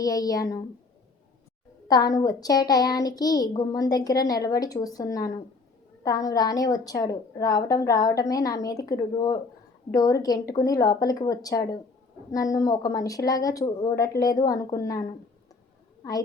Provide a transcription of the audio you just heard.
అయ్యాను. తాను వచ్చే టయానికి గుమ్మం దగ్గర నిలబడి చూస్తున్నాను. తాను రానే వచ్చాడు. రావటం రావటమే నా మీదకి డోరు గెంటుకుని లోపలికి వచ్చాడు. నన్ను ఒక మనిషిలాగా చూడట్లేదు అనుకున్నాను.